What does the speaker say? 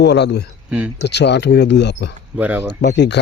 ઓલાદ હોય તો 6-8 મહિના દૂધ આપે. બાકી.